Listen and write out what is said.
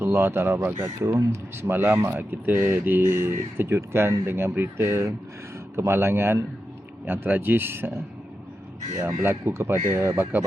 Warahmatullahi taala wabarakatuh. Semalam kita dikejutkan dengan berita kemalangan yang tragis yang berlaku kepada bakal.